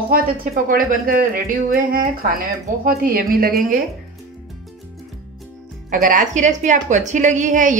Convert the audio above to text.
बहुत अच्छे पकौड़े बनकर रेडी हुए हैं, खाने में बहुत ही यमी लगेंगे। अगर आज की रेसिपी आपको अच्छी लगी है,